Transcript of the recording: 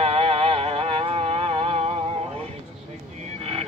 Δόξα σοι, Κύριε.